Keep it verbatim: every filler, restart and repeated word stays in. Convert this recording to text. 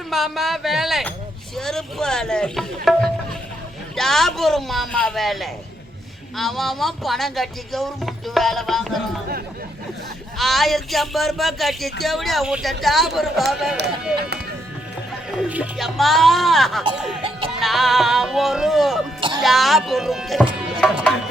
மாமா வேலை. செருப்பு அலடி டாபர் மாமா வேலை. அவன் அவன் பணம் கட்டி கவர்மெண்ட் வேலை வாங்குறான். ஆயிரத்தி ஐம்பது ரூபாய் கட்டி தேவடியா விட்ட டாபர் மாமா வேலை. அம்மா, நான் ஒரு டாபரு.